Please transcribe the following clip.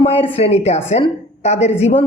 মায়ের শ্রেণীতে আছেন তাদের জীবন।